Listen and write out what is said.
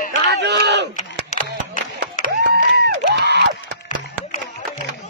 Aduh.